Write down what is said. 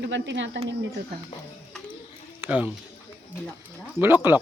Ano ba ang tinatanim nito, tatay? Ang Bulaklak. bulaklak.